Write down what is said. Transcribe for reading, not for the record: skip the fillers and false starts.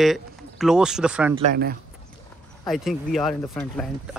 Close to the front line है। I think we are in the front line.